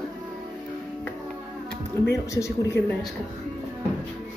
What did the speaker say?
Almeno siamo sicuri che non esca.